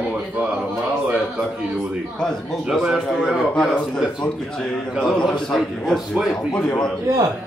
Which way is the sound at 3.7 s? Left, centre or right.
Centre.